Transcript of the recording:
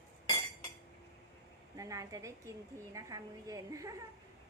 นานๆจะได้กินทีนะคะ มื้อเย็น